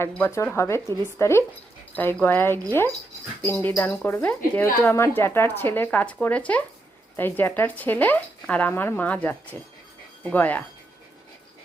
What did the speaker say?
এক বছর হবে 30 তারিখ, তাই গয়ায় গিয়ে পিণ্ডি দান করবে। যেহেতু আমার জ্যাঠার ছেলে কাজ করেছে, তাই জ্যাঠার ছেলে আর আমার মা যাচ্ছে গয়া।